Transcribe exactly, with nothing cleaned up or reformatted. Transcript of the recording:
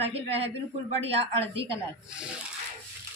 खिल रहा है, बिल्कुल बढ़िया हल्दी कलर।